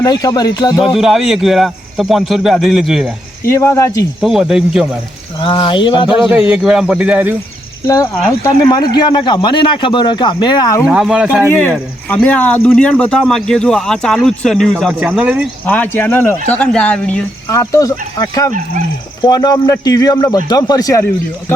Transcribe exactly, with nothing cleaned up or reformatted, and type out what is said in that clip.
નહીં ખબર એટલે તો. મજૂર આવી એક વેળા તો પાંચસો રૂપિયા હાજરી લઈ જોઈ રહ્યા. એ વાત સાચી. તો વધે એમ કયો મારે. હા, એ વાત સાચી. થોડો કઈ એક વેળા પટી જાય રહ્યું. એટલે આવું તમે મને કહો ના કે મને ના ખબર હોય કે અમે આવું ના મળે સાહેબ કરીએ. યાર. અમે આ દુનિયાને બતાવવા માંગીએ, જો આ ચાલુ જ છે ન્યૂઝ. તમારી ચેનલ એવી? હા, ચેનલ. ચોકન જાય વિડીયો? આ તો આખા ફોન અમને ટીવી અમને બધા ફરશે આ વિડીયો.